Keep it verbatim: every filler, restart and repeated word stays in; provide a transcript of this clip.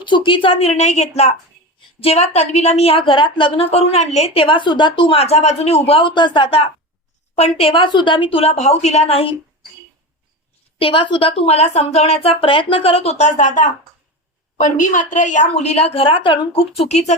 चुकीचा निर्णय घेतला. जेव्हा तन्वीला मी या घरात लग्न करून आणले तेव्हा सुद्धा तू माझ्या बाजूने उभा होतास दादा, पण तेव्हा सुद्धा मी तुला भाव दिला नाही. तेव्हा सुद्धा तू मला समजवण्याचा प्रयत्न करत होतास दादा, पण मी मात्र या मुलीला घरात आणून खूप चुकीचं.